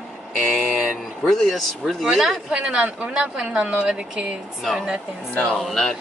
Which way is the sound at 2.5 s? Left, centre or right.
Centre.